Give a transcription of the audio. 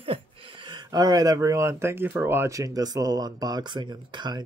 Alright everyone, thank you for watching this little unboxing and kind